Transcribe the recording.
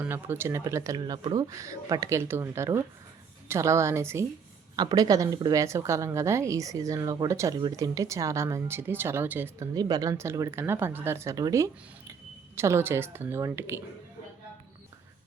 ఉన్నప్పుడు, చిన్నపిల్ల తల్లులప్పుడు పట్టుకెళ్తూ ఉంటారు చలవ అనేసి. అప్పుడే కదండి, ఇప్పుడు వేసవికాలం కదా, ఈ సీజన్లో కూడా చలివిడి తింటే చాలా మంచిది, చలవ చేస్తుంది. బెల్లం చలివిడి కన్నా పంచదార చలివిడి చలవ చేస్తుంది ఒంటికి.